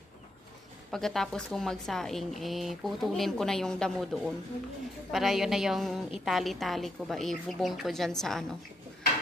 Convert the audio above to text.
Pagkatapos kong magsaing, eh, putulin ko na yung damo doon. Para yun na yung itali-tali ko ba, ibubong ko dyan sa ano.